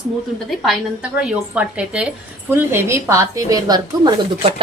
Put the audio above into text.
Smooth ఉంటుంది. పైన అంతా కూడా యోక్ పార్ట్ అయితే full heavy party wear work మనకు దుపట్టా.